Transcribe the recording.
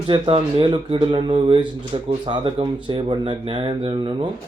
చేత మేలు కీడులను వివేచించుటకు సాధకం చేయబడిన జ్ఞానేంద్రియములను.